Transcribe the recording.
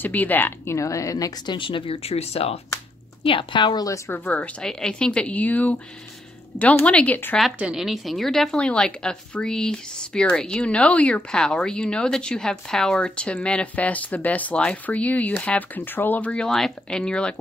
To be that, you know, an extension of your true self. Yeah, powerless reversed. I think that you don't want to get trapped in anything. You're definitely like a free spirit. You know your power. You know that you have power to manifest the best life for you. You have control over your life, and you're like,